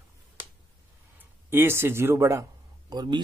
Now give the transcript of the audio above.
ए से 0 बड़ा और बी।